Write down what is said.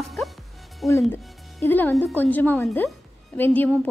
Cup உளுந்து. இதில் வந்து கொஞ்சமாக வந்து வெந்தயமும்.